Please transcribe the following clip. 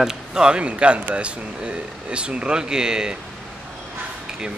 No, a mí me encanta, es un rol que